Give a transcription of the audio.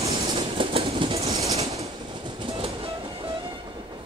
(no speech)